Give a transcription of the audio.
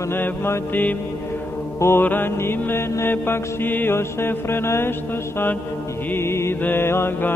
Πνεύματι, ουρανοί μεν επαξίως έφρενα έστωσαν, γη δε.